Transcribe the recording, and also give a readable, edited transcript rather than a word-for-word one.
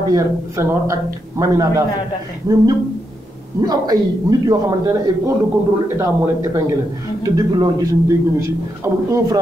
Pierre Senghor ak Mamina Daffé. Ñoom ñëpp ñu am ay nit yoo xamante ne ay corps de contrôle état moo leen épinglé. Te depuis loolu gisuñ, dégguñu si, amul un franc.